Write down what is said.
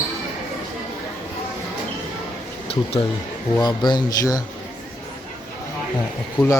Tutaj łabędzie. O, okulary.